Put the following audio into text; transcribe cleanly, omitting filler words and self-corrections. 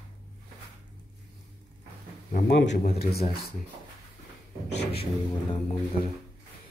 حمام شی باید ریزه است، شیشه والا حمام داره.